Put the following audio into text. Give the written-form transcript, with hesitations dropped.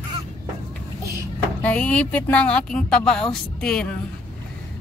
Naiipit na ang aking taba, Austin.